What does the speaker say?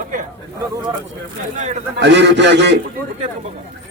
ಅದೇ ರೀತಿಯಾಗಿ.